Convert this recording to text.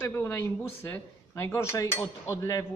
Był na imbusy, najgorzej od odlewu.